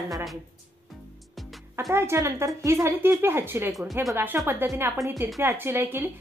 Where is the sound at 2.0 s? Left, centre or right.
Right.